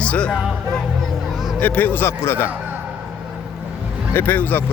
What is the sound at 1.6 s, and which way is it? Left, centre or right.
Speech, left.